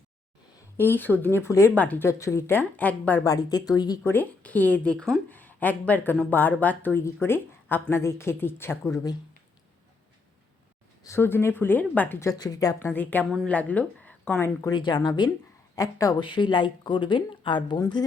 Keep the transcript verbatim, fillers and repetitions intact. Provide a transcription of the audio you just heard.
এই সজনে ফুলের বাটি চচ্চড়িটা একবার বাড়িতে তৈরি করে খেয়ে দেখুন, একবার কেন বারবার তৈরি করে আপনাদের খেতে ইচ্ছা করবে। সজনে ফুলের বাটি চচ্চড়িটা আপনাদের কেমন লাগলো কমেন্ট করে জানাবেন, একটা অবশ্যই লাইক করবেন আর বন্ধুদের।